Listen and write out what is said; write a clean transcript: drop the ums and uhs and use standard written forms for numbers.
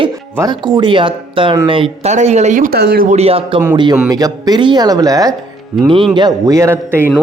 வரக்கூடிய அத்தனை தடைகளையும் தவிடுபொடியாக்க முடியும். மிகப்பெரிய அளவில் நீங்க உயரத்தை.